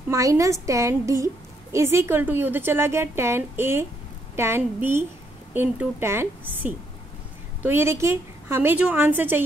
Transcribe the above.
Minus tan D is equal to, ये उधर चला गया, tan A tan B into tan C। तो ये देखिए हमें जो आंसर चाहिए।